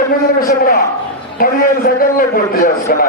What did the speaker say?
9 నిమిషముల 15 సెకండ్లు పూర్తి చేసుకున్నారు.